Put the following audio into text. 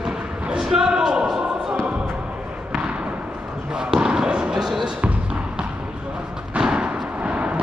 Jeszcze.